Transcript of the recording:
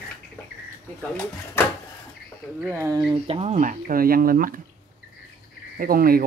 Cái cử trắng mạc văng lên mắt. Cái con này.